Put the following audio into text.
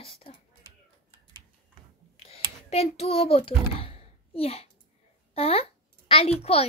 Asta. Pentru robotul ăla. Yeah. A? Alicorn.